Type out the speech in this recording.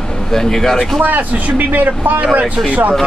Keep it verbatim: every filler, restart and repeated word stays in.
Then you gotta It's glass. It should be made of Pyrex or something.